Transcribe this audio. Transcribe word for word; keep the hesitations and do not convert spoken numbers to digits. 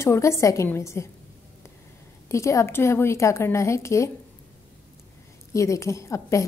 छोड़कर सेकंड में से, ठीक है। अब जो है वो ये क्या करना है कि ये देखें, अब पहले।